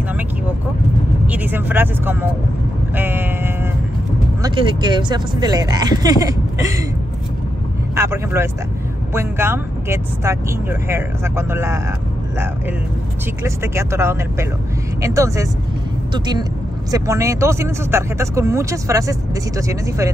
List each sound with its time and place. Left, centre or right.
1.2 s speech: centre
3.0 s vehicle: centre
4.4 s speech: centre
7.9 s speech: centre
13.6 s speech: centre